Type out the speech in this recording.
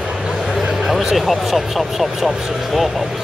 I want to say hops, hops, hops, hops, hops, and more hops.